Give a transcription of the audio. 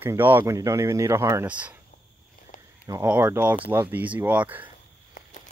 Dog when you don't even need a harness. You know, all our dogs love the easy walk.